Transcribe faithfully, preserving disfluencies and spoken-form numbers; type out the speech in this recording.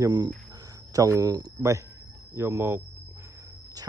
ខ្ញុំចង់បេះយកមក។